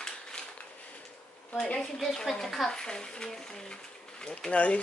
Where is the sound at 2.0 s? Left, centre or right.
Centre.